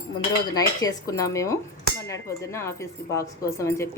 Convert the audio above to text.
ముందు రోజు నైట్ చేసుకున్నాం మేము. మొన్నటి పొద్దున్న ఆఫీస్కి బాక్స్ కోసం అని చెప్పి.